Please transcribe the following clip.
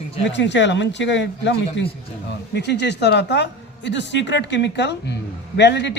Mixing చేయాలి మంచిగా. ఇట్లా మిక్సింగ్ చేసిన తర్వాత ఇది secret chemical validity.